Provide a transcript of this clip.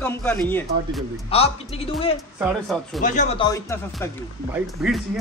कम का नहीं है। आर्टिकल देखिए। आप कितने की दोगे? 750। वजह बताओ इतना सस्ता क्यों? भाई भीड़ चाहिए।